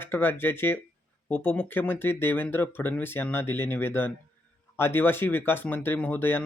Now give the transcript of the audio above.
राज्याचे उपमुख्यमंत्री देवेंद्र फडणवीस यांना दिले निवेदन. आदिवासी विकास मंत्री महोदयांना.